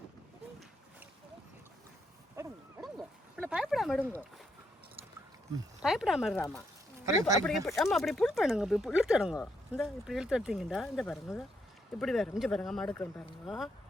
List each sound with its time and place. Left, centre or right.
2.3 s a sound: centre
5.8 s speech: centre
7.4 s speech: centre